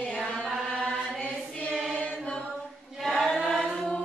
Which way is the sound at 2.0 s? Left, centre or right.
Left.